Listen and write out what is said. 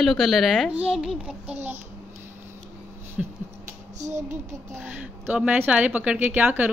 Yellow colour है। ये भी पतले, ये भी पतले। तो अब मैं सारे पकड़ के क्या करूं?